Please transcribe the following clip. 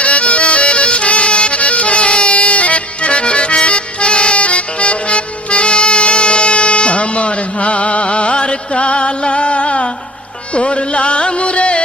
আমার হার কালা করলাম রে।